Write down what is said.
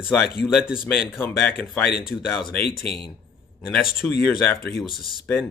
It's like you let this man come back and fight in 2018, and that's 2 years after he was suspended.